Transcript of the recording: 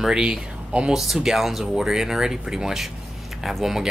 Already almost 2 gallons of water in already, pretty much. I have one more